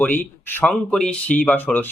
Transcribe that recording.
Shankari Shiba Saraswati.